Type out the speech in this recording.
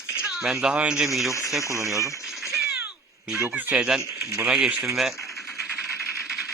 Ben daha önce Mi 9T kullanıyordum. Mi 9T'den buna geçtim ve